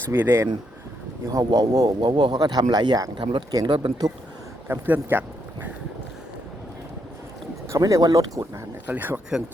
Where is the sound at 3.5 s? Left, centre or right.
Right.